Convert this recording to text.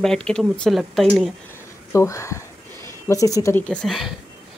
बैठ के तो मुझसे लगता ही नहीं है, तो बस इसी तरीके से।